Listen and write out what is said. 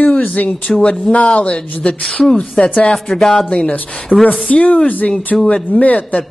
Refusing to acknowledge the truth that's after godliness, refusing to admit that